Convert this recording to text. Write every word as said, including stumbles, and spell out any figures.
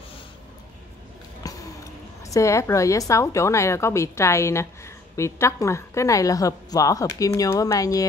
xê ép rờ dét sáu, chỗ này là có bị trầy nè, bị tróc nè. Cái này là hộp vỏ hợp kim nhôm với magie.